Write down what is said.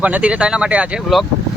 નથી રહેતા એના માટે આ છે વ્લોગ.